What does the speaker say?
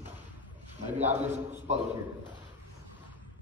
Maybe I misspoke here.